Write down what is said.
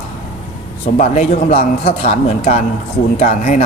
สมบัติเลขยกกำลังถ้าฐานเหมือนกันคูณกันให้น